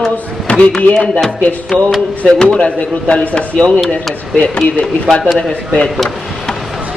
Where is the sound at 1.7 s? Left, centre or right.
Left.